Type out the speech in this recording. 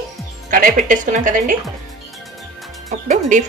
కడాయి పెట్టేసుకున్నాం కదండి. ఇప్పుడు డీప్